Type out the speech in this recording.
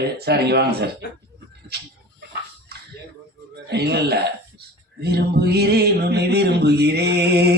Sir இங்கே வாங்க sir. இல்லை இல்லை, விரும்புகிறேன் உன்னை விரும்புகிறேன்.